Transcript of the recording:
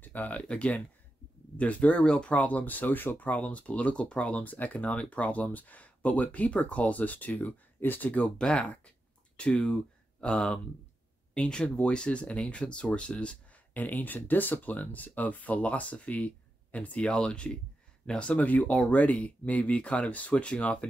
Again, there's very real problems, social problems, political problems, economic problems. But what Pieper calls us to is to go back to ancient voices and ancient sources and ancient disciplines of philosophy and theology. Now, some of you already may be kind of switching off in